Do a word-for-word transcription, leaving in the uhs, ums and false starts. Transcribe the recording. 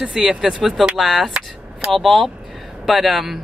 To see if this was the last fall ball, but um,